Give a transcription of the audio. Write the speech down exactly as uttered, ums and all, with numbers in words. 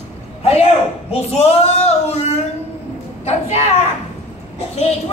Hello. Bonsoir, oui. Comme ça, c'est toi.